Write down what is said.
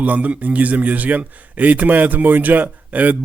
Kullandım İngilizcemi geliştirirken. Eğitim hayatım boyunca evet.